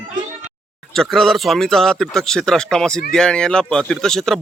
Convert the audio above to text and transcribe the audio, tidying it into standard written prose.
चक्रधर स्वामीचा हा तीर्थक्षेत्र अष्टमासिद्धी आहे आणि याला तीर्थक्षेत्र.